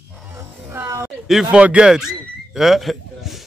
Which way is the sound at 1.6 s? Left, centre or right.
Centre.